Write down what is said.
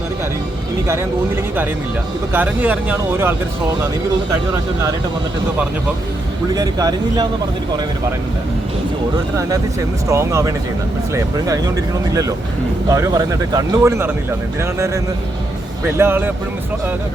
കരയും, ഇനി കരയാൻ തോന്നിയില്ലെങ്കിൽ കരയുന്നില്ല. ഇപ്പൊ കരഞ്ഞ് കരഞ്ഞാണ് ഓരോ ആൾക്കാർ സ്ട്രോങ് ആണ്. എനിക്ക് തോന്നുന്നു കഴിഞ്ഞ പ്രാവശ്യം ലാലേട്ടൻ വന്നിട്ട് എന്തോ പറഞ്ഞപ്പോൾ പുള്ളിക്കാർ കരഞ്ഞില്ല എന്ന് പറഞ്ഞിട്ട് കുറേ പേര് പറയുന്നുണ്ട്. പക്ഷേ ഓരോരുത്തരും അതിനകത്ത് ചെന്ന് സ്ട്രോങ് ആവുകയാണ് ചെയ്യുന്നത്. മനസ്സിലായി? എപ്പോഴും കരഞ്ഞുകൊണ്ടിരിക്കണമെന്നില്ലല്ലോ. അവർ പറയുന്നുണ്ട് കണ്ണുപോലും നിറഞ്ഞില്ല. എന്തിനാ കണ്ണുകരയുന്നത്? ഇപ്പൊ എല്ലാ ആളും എപ്പോഴും.